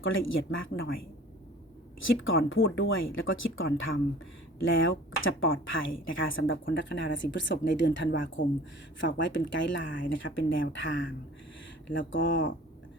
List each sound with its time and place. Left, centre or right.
0.0 s a woman's voice: left